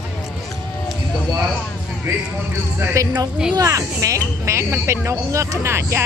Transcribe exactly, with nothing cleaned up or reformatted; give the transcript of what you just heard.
In the wild, the great hornbill เป็นนกเงือกแม็กแม็กมันเป็นนกเงือกขนาดใหญ่